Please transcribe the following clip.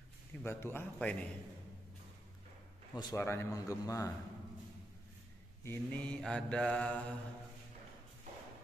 Ini batu apa ini? Oh, suaranya menggema. Ini ada.